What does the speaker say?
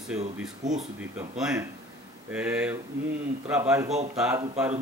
Seu discurso de campanha, um trabalho voltado para os